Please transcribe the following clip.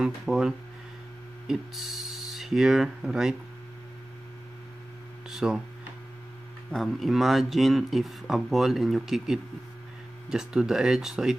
Example, it's here, right? So imagine if a ball and you kick it just to the edge, so it